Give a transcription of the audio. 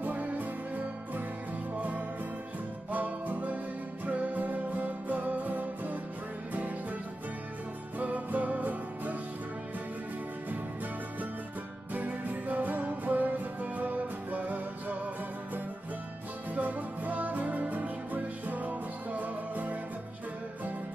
Where the milkweed sparks off the main trail above the trees, there's a field above the stream. Do you know where the butterflies are? Stomach flutters, you wish on a star, and the chest.